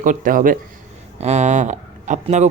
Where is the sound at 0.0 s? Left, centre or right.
Right.